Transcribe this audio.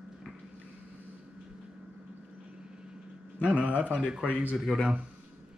I don't know, I find it quite easy to go down.